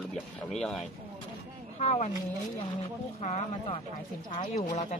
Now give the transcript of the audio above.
ระเบียบแถวนี้ยังไง ถ้าวันนี้ยังมีผู้ค้ามาจอดขายสินค้าอยู่เราจะ